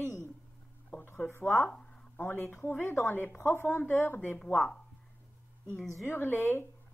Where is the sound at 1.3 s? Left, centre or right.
Left.